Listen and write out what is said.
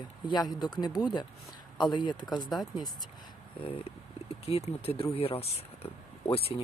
Ягідок не буде, але є така здатність квітнути другий раз осінню.